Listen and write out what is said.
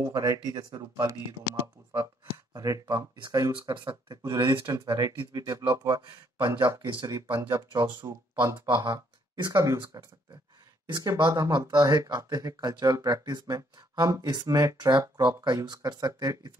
Variety जैसे Rupali, Roma, Pushpa, red palm, इसका use कर सकते हैं। कुछ रेजिस्टेंट वैरायटीज भी डेवलप हुआ, पंजाब केसरी, पंजाब चौसू, पंत पहाड़, इसका भी यूज़ कर सकते हैं। इसके बाद हम आते हैं कल्चरल प्रैक्टिस में। हम इसमें ट्रैप क्रॉप का यूज़ कर सकते हैं।